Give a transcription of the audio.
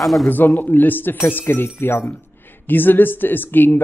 Einer gesonderten Liste festgelegt werden. Diese Liste ist gegenwärtig.